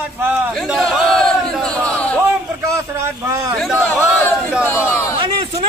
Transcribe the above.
जिंदाबाद जिंदाबाद। ओम प्रकाश राजभर जिंदाबाद जिंदाबाद। मानी।